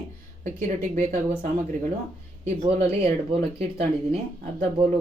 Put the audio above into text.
ಅಕ್ಕಿ ರೊಟ್ಟಿಗೆ ಬೇಕಾಗುವ ಸಾಮಗ್ರಿಗಳು: ಈ ಬೌಲಲ್ಲಿ 2 ಬೌಲ್ ಅಕ್ಕಿ ಹಿಟ್ಟು ತಗೊಂಡಿದ್ದೀನಿ. ಅರ್ಧ ಬೌಲು.